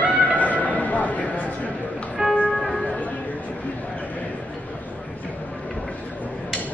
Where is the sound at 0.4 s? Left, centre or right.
Left.